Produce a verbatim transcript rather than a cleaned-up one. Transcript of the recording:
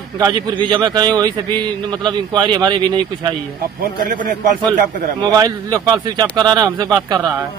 गाजीपुर भी जमा करें, वही से भी मतलब इंक्वायरी हमारे भी नहीं कुछ आई है। आप फोन करने पर लेखपाल स्विच ऑफ कर रहा है। Mobile लेखपाल स्विच ऑफ करा रहा है, हमसे बात कर रहा है।